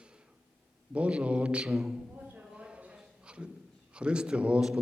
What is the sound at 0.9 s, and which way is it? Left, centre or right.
Speech, right.